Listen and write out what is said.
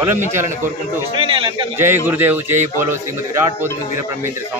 అవలంబించాలని కోరుకుంటూ జై గురుదేవ్, జై బోలో శ్రీమతి విరాట్ పోతులూరి వీరబ్రహ్మేంద్ర స్వామి.